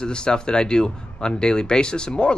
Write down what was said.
of the stuff that I do on a daily basis, and more.